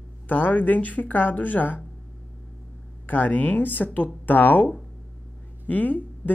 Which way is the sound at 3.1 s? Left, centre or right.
Left.